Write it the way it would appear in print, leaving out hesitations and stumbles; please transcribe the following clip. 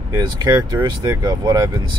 is characteristic of what I've been